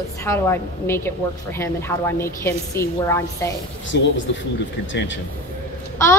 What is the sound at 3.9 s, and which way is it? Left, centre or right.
Speech, left.